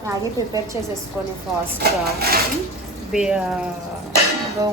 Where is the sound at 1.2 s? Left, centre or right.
Centre.